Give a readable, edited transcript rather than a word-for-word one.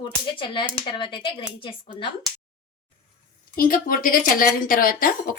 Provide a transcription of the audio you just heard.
పూర్తిగా చల్లారిన తర్వాత అయితే గ్రైండ్ చేసుకుందాం. ఇంకా పూర్తిగా చల్లారిన తర్వాత ఒక